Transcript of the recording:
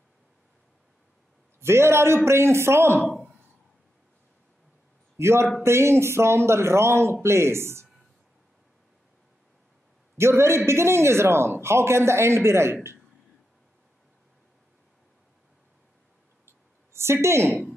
Where are you praying from? You are praying from the wrong place. Your very beginning is wrong. How can the end be right? Sitting.